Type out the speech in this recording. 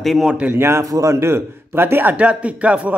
Berarti modelnya Furonde. Berarti ada 3 Furonde.